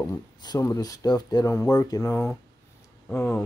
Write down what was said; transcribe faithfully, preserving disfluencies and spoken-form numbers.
Some of the stuff that I'm working on. Um.